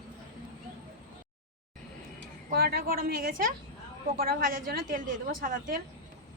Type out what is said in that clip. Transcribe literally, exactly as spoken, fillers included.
কড়াটা গরম হয়ে গেছে, পকোড়া ভাজার জন্য তেল দিয়ে দেবো, সাদা তেল।